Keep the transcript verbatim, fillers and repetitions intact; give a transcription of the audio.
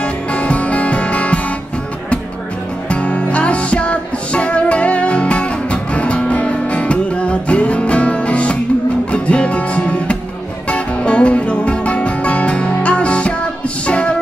I shot the sheriff, but I did not shoot the deputy. Oh no, I shot the sheriff.